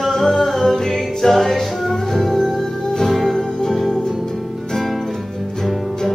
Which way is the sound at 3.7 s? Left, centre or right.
Centre.